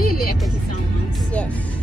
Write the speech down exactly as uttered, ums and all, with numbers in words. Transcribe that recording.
Vi leker tillsammans. Yes.